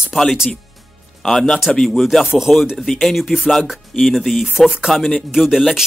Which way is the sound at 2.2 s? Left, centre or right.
Centre.